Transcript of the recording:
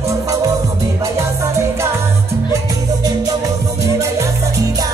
Por favor, no me vayas a dejar. Te pido que en tu amor no me vayas a quitar.